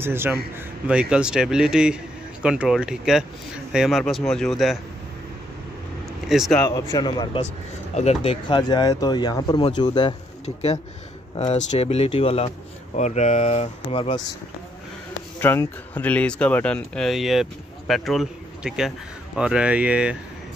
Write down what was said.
System, vehicle stability control, ठीक है, ये हमारे पास मौजूद है। इसका ऑप्शन हमारे पास अगर देखा जाए तो यहाँ पर मौजूद है, ठीक है, स्टेबिलिटी वाला। और हमारे पास ट्रंक रिलीज़ का बटन, ये पेट्रोल, ठीक है, और ये।